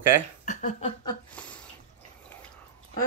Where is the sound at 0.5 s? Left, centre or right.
Left.